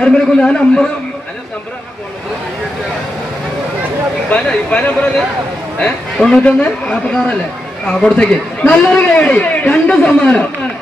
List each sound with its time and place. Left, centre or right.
0.0 s a man's voice: centre
4.3 s a man's voice: centre